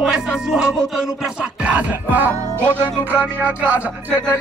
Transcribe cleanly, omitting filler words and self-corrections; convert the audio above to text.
Essa surra voltando pra sua casa. Ah, voltando pra minha casa, cê tá.